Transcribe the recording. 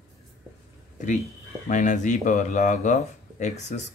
3 minus e power log of x.